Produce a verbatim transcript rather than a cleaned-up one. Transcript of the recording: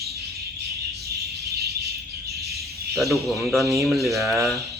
ปลาดุกผมตอนนี้มันเหลือ